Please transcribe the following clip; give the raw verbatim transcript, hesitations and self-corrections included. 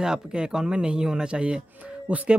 आपके अकाउंट में नहीं होना चाहिए। उसके।